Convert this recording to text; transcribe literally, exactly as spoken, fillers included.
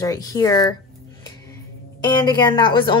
Right here. And again, that was only